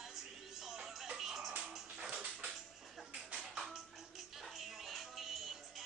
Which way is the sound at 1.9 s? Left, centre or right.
Centre.